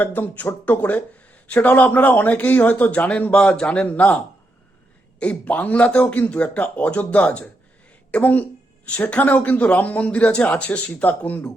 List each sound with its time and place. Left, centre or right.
0.0 s speech: left
5.2 s speech: centre